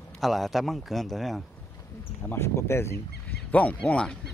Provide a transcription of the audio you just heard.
Olha lá, ela tá mancando, tá vendo? Ela machucou o pezinho. Bom, vamos lá.